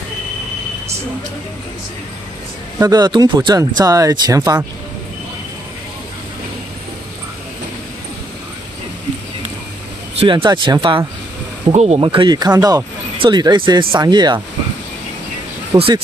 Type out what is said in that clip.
那个东埔镇在前方。虽然在前方，不过我们可以看到这里的一些商业啊，都是。